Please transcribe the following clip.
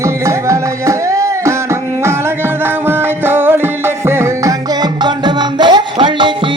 வளையல் நானும் அழகதமாய் தோளிலிட்டு அங்கே கொண்டு வந்து வள்ளிக்கு.